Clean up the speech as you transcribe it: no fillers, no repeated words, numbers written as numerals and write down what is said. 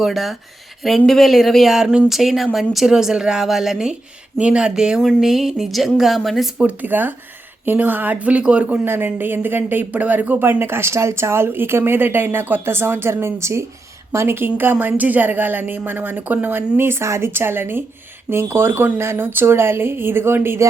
కూడా 2026 నుంచైనా మంచి రోజులు రావాలని నేను ఆ దేవుణ్ణి నిజంగా మనస్ఫూర్తిగా నేను హార్ట్ఫుల్లీ కోరుకుంటున్నానండి. ఎందుకంటే ఇప్పటి వరకు పడిన కష్టాలు చాలు. ఇక మీదటైనా కొత్త సంవత్సరం నుంచి మనకి ఇంకా మంచి జరగాలని, మనం అనుకున్నవన్నీ సాధించాలని నేను కోరుకుంటున్నాను. చూడాలి. ఇదిగోండి, ఇదే.